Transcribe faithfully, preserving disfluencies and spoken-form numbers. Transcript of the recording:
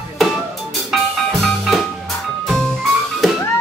(no speech)